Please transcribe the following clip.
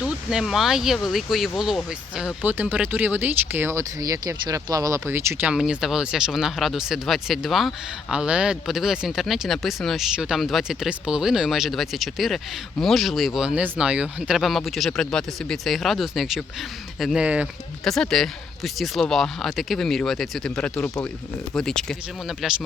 Тут немає великої вологості. По температурі водички, от як я вчора плавала, по відчуттям, мені здавалося, що вона градуси 22, але подивилася в інтернеті, написано, що там 23,5, майже 24. Можливо, не знаю. Треба, мабуть, уже придбати собі цей градусник, щоб не казати пусті слова, а таки вимірювати цю температуру водички. Біжимо на пляж.